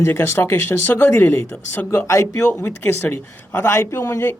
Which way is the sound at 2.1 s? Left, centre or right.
Left.